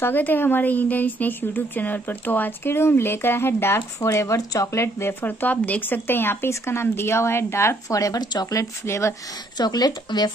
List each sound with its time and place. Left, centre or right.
0.0 s speech: left
4.0 s speech: left
5.2 s speech: left
6.5 s speech: left
7.9 s speech: left
8.8 s speech: left
9.7 s speech: left